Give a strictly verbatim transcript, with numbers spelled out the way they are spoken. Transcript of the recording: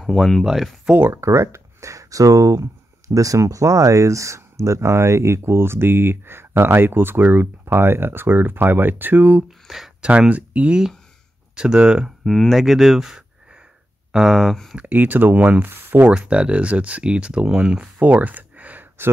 one by four, correct? So this implies that I equals the uh, I equals square root pi uh, square root of pi by two times e to the negative uh, e to the one fourth, that is, it's e to the one fourth. So